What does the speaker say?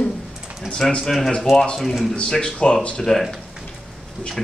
And since then has blossomed into 6 clubs today, which